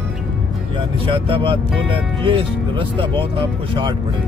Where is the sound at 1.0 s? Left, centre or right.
Right.